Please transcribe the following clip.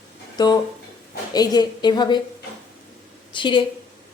তো এই যে এভাবে ছিঁড়ে।